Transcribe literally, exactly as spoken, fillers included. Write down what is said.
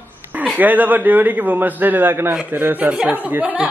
Guys, അപ്പൊ ഡ്യൂട്ടിക്ക് women's day ഇതാക്കണ ചെറിയ സർപ്രൈസ് ഗിഫ്റ്റ്.